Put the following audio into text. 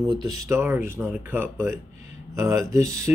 With the stars is not a cup, but this